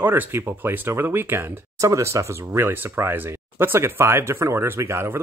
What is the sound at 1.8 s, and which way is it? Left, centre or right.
Speech, right.